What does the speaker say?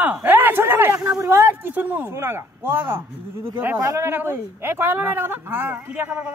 এ, শুন না ভাই। এক না বুড়ি, ওই, কি শুনমু? শুন আগা। কগা। শুধু শুধু কে এই কয়লো না এটা কথা? এই কয়লো না এটা কথা? হ্যাঁ। কিরিয়া খাবার কথা।